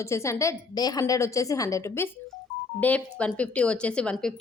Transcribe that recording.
వచ్చేసి అంటే డే 100 వచ్చేసి 100 రూపీస్, డే 150 వచ్చేసి 150.